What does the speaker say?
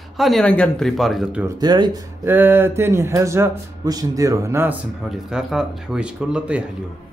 هاني راني قاعد ن préparer الطيور تاعي. تاني حاجة واش نديرو هنا، سمحوا لي دقيقة، الحوايج كلها طيح اليوم.